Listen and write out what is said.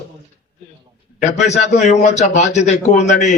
70% యువమోర్చా బాధ్యత ఎక్కువ ఉందని.